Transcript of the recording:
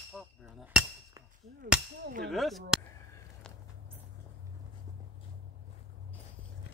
Papa bear on that fucking skunk. Yeah, squirrel landed It is.